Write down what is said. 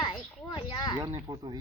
Коля. Я не по.